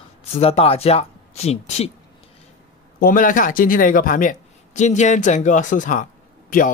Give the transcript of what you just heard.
值得大家警惕。我们来看今天的一个盘面，今天整个市场表。